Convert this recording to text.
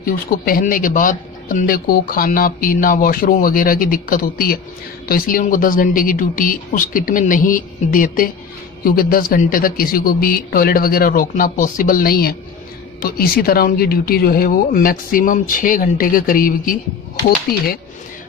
कि उसको पहनने के बाद बंदे को खाना पीना, वॉशरूम वगैरह की दिक्कत होती है, तो इसलिए उनको 10 घंटे की ड्यूटी उस किट में नहीं देते, क्योंकि 10 घंटे तक किसी को भी टॉयलेट वगैरह रोकना पॉसिबल नहीं है। तो इसी तरह उनकी ड्यूटी जो है वो मैक्सिमम 6 घंटे के करीब की होती है।